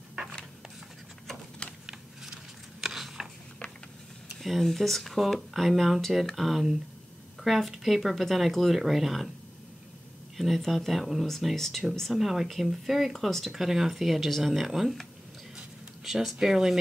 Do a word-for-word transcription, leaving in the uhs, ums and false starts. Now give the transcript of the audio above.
And this quote I mounted on craft paper, but then I glued it right on. And I thought that one was nice too, but somehow I came very close to cutting off the edges on that one. Just barely